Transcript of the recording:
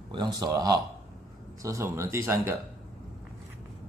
我用手了哈，这是我们的第三个。